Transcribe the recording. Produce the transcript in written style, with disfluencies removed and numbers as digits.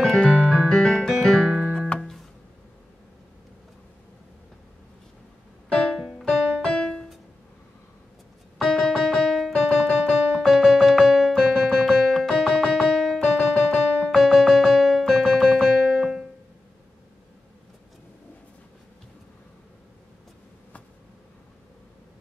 (no speech)